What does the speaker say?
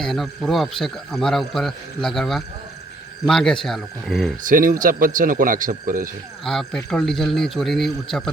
એનો પૂરો અપસેક અમારા ઉપર લગાડવા માગે છે આ લોકો. શેની ઉચાપત છે ને કોણ આક્ષેપ કરે છે? આ પેટ્રોલ ડીઝલની ચોરીની ઉચાપત.